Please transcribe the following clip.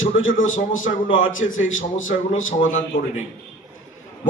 ছোট ছোট সমস্যাগুলো আছে, সেই সমস্যাগুলো সমাধান করে নিই।